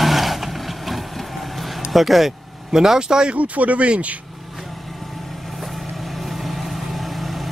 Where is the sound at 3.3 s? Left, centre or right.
Right.